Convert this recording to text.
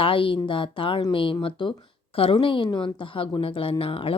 ತಾಯಿಯಿಂದ ತಾಳ್ಮೆ ಮತ್ತು ಕರುಣೆ ಎನ್ನುವಂತಹ ಗುಣಗಳನ್ನು.